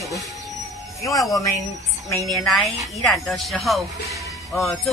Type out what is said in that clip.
因为我们每年来宜兰的时候，做。